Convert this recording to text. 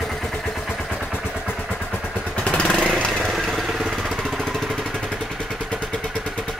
(no speech)